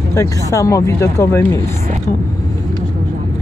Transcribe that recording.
Tak samo widokowe miejsca.